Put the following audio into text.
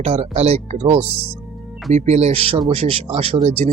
Batter Alec rose. বিপিএলের সর্বশেষ আসরে যিনি